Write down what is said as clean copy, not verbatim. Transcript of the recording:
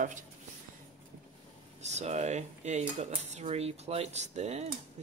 So yeah, you've got the three plates there.